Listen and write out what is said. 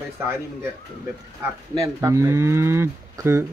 ไปสายนี่มันจะแบบอัดแน่นปักเลย คือ